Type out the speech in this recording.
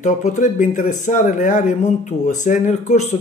Potrebbe interessare le aree montuose nel corso.